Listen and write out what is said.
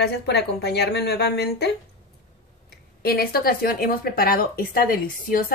Gracias por acompañarme nuevamente. En esta ocasión hemos preparado esta deliciosa